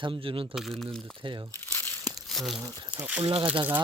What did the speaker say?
3주는 더 늦는 듯 해요. 그래서 올라가다가.